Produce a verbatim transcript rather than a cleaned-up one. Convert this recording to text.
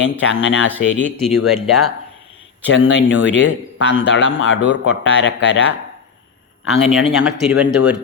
ചങ്ങനാശ്ശേരി, തിരുവല്ല, ചെങ്ങന്നൂർ, പന്തളം, അടൂർ, കൊട്ടാരക്കര, അങ്ങനെയാണ് ഞങ്ങൾ തിരുവനന്തപുരത്ത്.